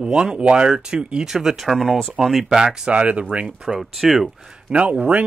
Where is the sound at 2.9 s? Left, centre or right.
Right.